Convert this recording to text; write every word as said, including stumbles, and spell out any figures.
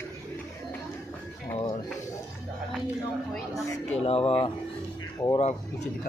और इसके अलावा और आप कुछ दिखा।